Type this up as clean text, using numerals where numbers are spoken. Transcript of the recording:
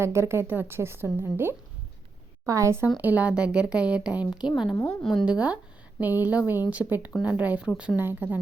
దగ్గరికి అయితే వచ్చేస్తుందండి. పాయసం ఇలా దగ్గరికి అయ్యే టైంకి మనము ముందుగా నెయ్యిలో వేయించి పెట్టుకున్న డ్రై ఫ్రూట్స్ ఉన్నాయి కదండి.